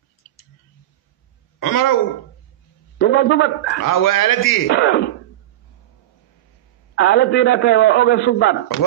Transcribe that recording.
Cumarow. Dubad dubad. Waa aaladii. Aaladii tahay, waa oga, Sultan.